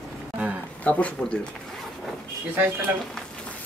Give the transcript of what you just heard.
হ্যাঁ। কাপড় সাপড় দিয়ে। কি সাইজটা লাগবে?